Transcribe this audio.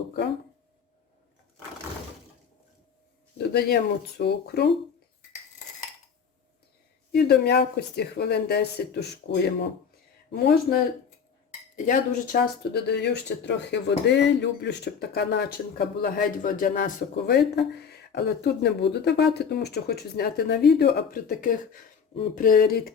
Додаємо цукру і до м'якості хвилин 10 тушкуємо. Можна, я дуже часто додаю ще трохи води, люблю, щоб така начинка була геть водяна, соковита, але тут не буду давати, тому що хочу зняти на відео, а при рідкій